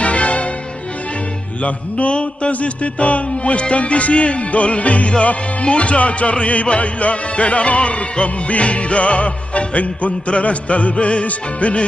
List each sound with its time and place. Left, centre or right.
0.0 s music: left
1.6 s music: left